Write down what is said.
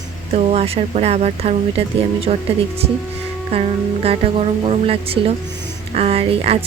তো আসার পরে আবার থার্মোমিটার দিয়ে আমি জ্বরটা দেখছি, কারণ গাটা গরম গরম লাগছিল। আর এই আজ।